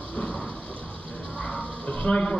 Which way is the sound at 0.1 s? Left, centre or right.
Left.